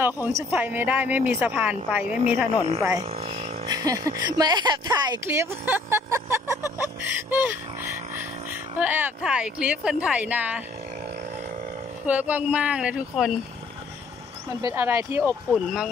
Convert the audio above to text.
เราคงจะไปไม่ได้ไม่มีสะพานไปไม่มีถนนไป มาแอบถ่ายคลิป มาแอบถ่ายคลิปเพิ่นไถนา work มากๆเลยทุกคน มันเป็นอะไรที่อบอุ่น